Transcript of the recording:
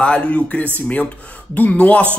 E o crescimento do nosso